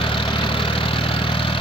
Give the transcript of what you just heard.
(no speech)